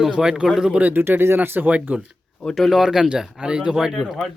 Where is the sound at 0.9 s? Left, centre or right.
Right.